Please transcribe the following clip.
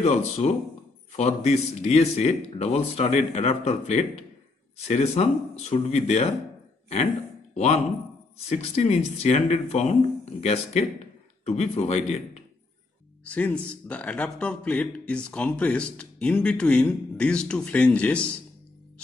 Also for this DSA double studded adapter plate, serration should be there and one 16-inch 300 pound gasket to be provided. Since the adapter plate is compressed in between these two flanges,